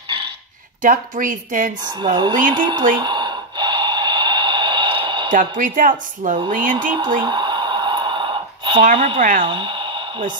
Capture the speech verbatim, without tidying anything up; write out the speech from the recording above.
Duck breathed in slowly and deeply. Duck breathed out slowly and deeply. Farmer Brown was